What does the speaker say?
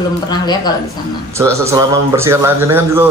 Belum pernah lihat kalau di sana. Selama membersihkan lahan ini kan juga.